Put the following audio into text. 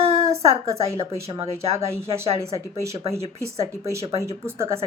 सारखंच आईला पैसे मागायचे. अगं आई, ह्या शाळेसाठी पैसे पाहिजे, फीससाठी पैसे पाहिजे, पुस्तकासाठी.